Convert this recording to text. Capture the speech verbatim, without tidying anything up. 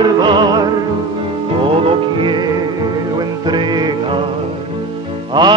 Todo quiero entregar.